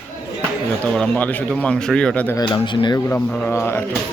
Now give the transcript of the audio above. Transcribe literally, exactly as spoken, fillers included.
যত বড় আমরা খালি শুধু মাংসই ওটা দেখাইলাম, সিনারিগুলো আমরা একটু।